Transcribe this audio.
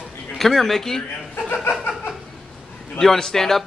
Come here, Mickey. Do you want to stand up?